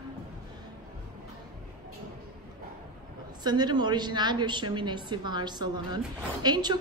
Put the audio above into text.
Sanırım orijinal bir şöminesi var salonun. En çok